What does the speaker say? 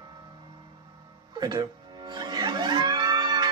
I do.